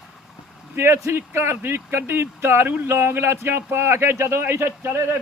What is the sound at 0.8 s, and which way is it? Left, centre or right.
Speech, right.